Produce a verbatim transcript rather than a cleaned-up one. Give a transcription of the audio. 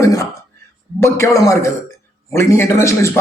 ரொம்ப கேவலமாக இருக்குது. உங்களுக்கு நீங்கள் இன்டர்நேஷ்னல்.